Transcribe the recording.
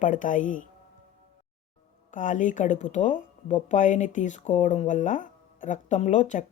పడతాయి. ఖాళీ కడుపుతో బొప్పాయిని తీసుకోవడం వల్ల రక్తంలో చక్కెర.